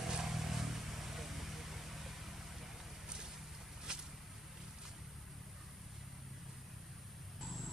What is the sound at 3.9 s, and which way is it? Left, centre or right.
Vehicle, centre.